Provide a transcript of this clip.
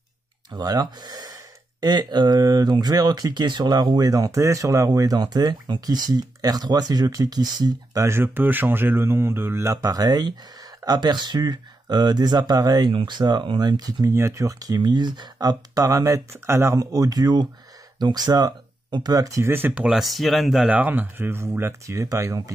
Voilà. Et donc je vais recliquer sur la roue édentée, sur la roue édentée. Donc ici R3, si je clique ici, je peux changer le nom de l'appareil. Aperçu des appareils, donc ça, on a une petite miniature qui est mise. À paramètres alarme audio, donc ça, on peut activer, c'est pour la sirène d'alarme. Je vais vous l'activer par exemple.